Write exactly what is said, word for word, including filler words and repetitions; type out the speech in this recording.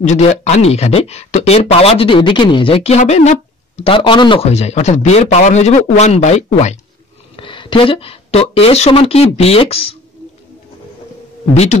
যদি আনি এখানে, তো এর পাওয়ার যদি এদিকে নিয়ে যায় কি হবে না তার অনন্যক হয়ে যায়, অর্থাৎ বি এর পাওয়ার হয়ে যাবে one by Y, ঠিক আছে। তো এ সমান কি B X, B to.